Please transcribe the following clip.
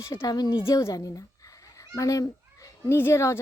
সেটা আমি নিজেও জানি না, মানে নিজের।